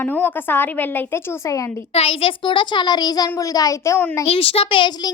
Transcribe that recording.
ఒకసారి వెళ్ళైతే చూసేయండి. ప్రైజెస్ కూడా చాలా రీజనబుల్ గా అయితే ఉన్నాయి. Insta page link.